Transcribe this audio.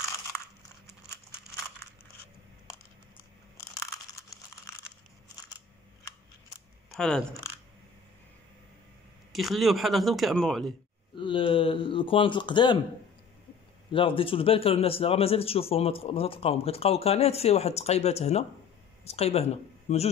بحال هذا كيخليوه بحال هكذا وكيعمروا عليه. الكوانت القدام الا رديتو البال كانوا الناس اللي مازال تشوفوهم ما تلقاوهم، كتلقاو canette فيه واحد التقيبات هنا وتقيبه هنا من جوج.